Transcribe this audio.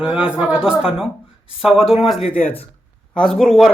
आज बघा दोस्तांनो, 2:15 वाजले ते. आज आज गुरुवार.